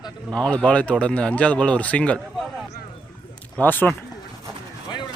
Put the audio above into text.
நாலு பாலை தொடர்ந்து அஞ்சாவது பால் ஒரு single. Last one.